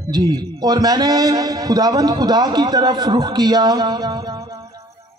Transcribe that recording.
जी, और मैंने खुदावंद खुदा की तरफ रुख किया।